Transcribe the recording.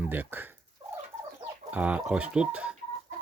Індик. А ось тут.